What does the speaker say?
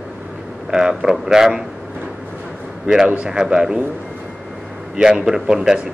Program wirausaha baru yang berpondasi.